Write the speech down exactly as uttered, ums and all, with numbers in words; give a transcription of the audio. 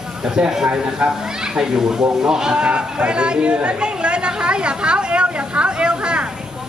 จะแทรกในนะครับ ให้อยู่วงนอกนะครับ ไป เวลายืน เรื่อย นิ่งเลยนะคะ อย่าเท้าเอว อย่าเท้าเอวค่ะ